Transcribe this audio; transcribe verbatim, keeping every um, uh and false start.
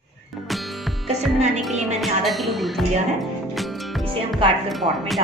Custard बनाने के लिए मैंने आधा किलो दूध लिया है। इसे हम काट कर पॉट में डाल।